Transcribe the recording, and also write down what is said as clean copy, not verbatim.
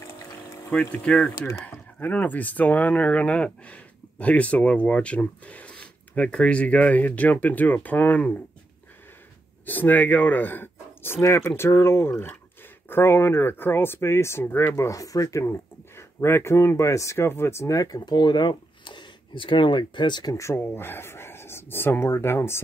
Quite the character. I don't know if he's still on there or not. I used to love watching him. That crazy guy, he'd jump into a pond, snag out a snapping turtle, or crawl under a crawl space and grab a freaking raccoon by the scuff of its neck and pull it out. He's kind of like pest control somewhere down south.